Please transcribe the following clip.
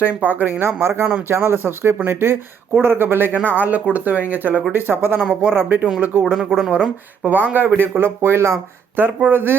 Time பார்க்குறீங்கன்னா மறக்காம நம்ம சேனலை சப்ஸ்கிரைப் பண்ணிவிட்டு கூட இருக்க பெல் ஐக்கனை ஆளில் கொடுத்து வைங்க செல்லக்குட்டிஸ். அப்போ தான் நம்ம போடுற அப்டேட் உங்களுக்கு உடனுக்குடன் வரும். இப்போ வாங்க வீடியோக்குள்ளே போயிடலாம். தற்பொழுது